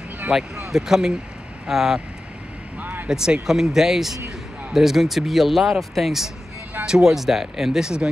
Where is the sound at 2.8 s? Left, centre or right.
Right.